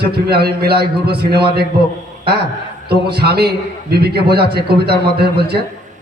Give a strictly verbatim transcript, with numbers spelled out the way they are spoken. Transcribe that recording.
তুমি আমি মেলায় ঘুরবো, সিনেমা দেখবো। হ্যাঁ, তো স্বামী বিবিকে বোঝাচ্ছে, কবিতার মাধ্যমে বলছে।